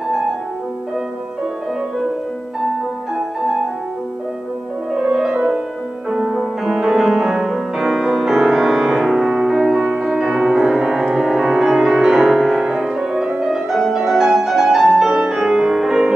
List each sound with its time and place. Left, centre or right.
4.9 s music: centre
6.3 s music: centre